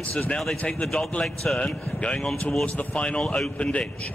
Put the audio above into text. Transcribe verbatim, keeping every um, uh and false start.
As now they take the dogleg turn, going on towards the final open ditch.